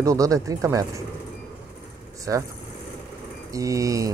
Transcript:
Arredondando é 30 metros, certo? E